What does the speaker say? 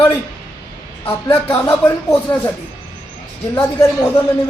आपल्या कानापर्यंत पोहोचण्यासाठी जिल्हाधिकारी महोदयांना.